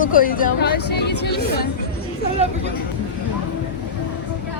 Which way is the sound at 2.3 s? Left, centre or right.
Centre.